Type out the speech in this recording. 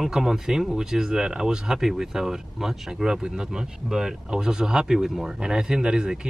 One common theme, which is that I was happy without much. I grew up with not much, but I was also happy with more. And I think that is the key.